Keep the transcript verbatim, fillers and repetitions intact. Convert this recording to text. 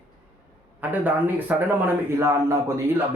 అంటే దాన్ని సడన్ మనం ఇలా అన్నా కొద్ది ఇలా.